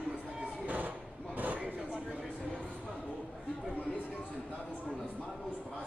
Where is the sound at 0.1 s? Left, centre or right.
Right.